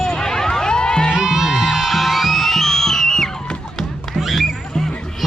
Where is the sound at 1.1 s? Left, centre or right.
Centre.